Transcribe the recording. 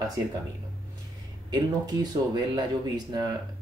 Hacia el camino. Él no quiso ver la llovizna.